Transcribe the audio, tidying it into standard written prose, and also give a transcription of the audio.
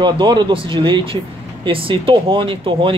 Eu adoro doce de leite. Esse torrone